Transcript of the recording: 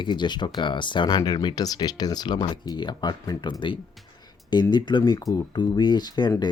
Just ఒక 700 metres డిస్టెన్స్లో మనకి అపార్ట్మెంట్ ఉంది. ఇందిట్లో మీకు 2 BHK and.